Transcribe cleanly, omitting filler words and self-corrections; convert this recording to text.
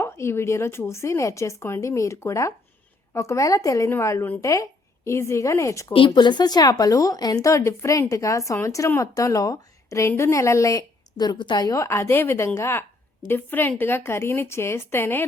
ఈ వీడియోలో చూసి నేర్చేసుకోండి. మీరు కూడా ఒకవేళ తెలియని వాళ్ళు ఉంటే ఈజీగా నేర్చుకో. ఈ పులస చేపలు ఎంతో డిఫరెంట్గా సంవత్సరం మొత్తంలో 2 నెలలే దొరుకుతాయో అదే విధంగా డిఫరెంట్గా కర్రీని చేస్తేనే.